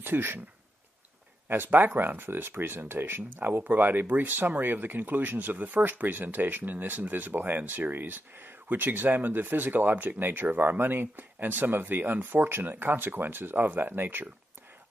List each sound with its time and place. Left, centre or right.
0.0 s speech: right
1.5 s speech: right